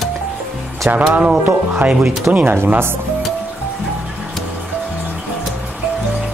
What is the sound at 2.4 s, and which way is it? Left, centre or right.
Speech, right.